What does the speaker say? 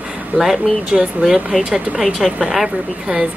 Let me just live paycheck to paycheck forever, because